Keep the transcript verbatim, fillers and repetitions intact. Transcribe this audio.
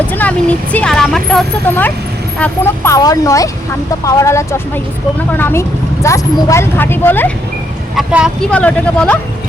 ওর জন্য আমি নিচ্ছি। আর আমারটা হচ্ছে তোমার কোনো পাওয়ার নয়, আমি তো পাওয়ারওয়ালা চশমা ইউজ করবো না, কারণ আমি জাস্ট মোবাইল ঘাঁটি বলে একটা, কি বলো ওটাকে বলো।